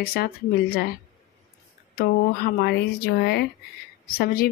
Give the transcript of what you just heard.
एक साथ मिल जाए। तो वो हमारी जो है सब्जी।